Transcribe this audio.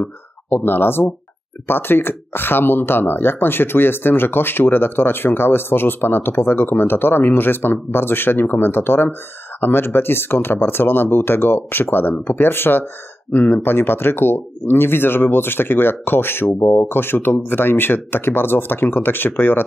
Odnalazł. Patryk H. Montana. Jak pan się czuje z tym, że kościół redaktora Ćwiąkały stworzył z pana topowego komentatora, mimo że jest pan bardzo średnim komentatorem, a mecz Betis kontra Barcelona był tego przykładem? Po pierwsze, panie Patryku, nie widzę, żeby było coś takiego jak kościół, bo kościół to wydaje mi się takie bardzo w takim kontekście pejoratywnym.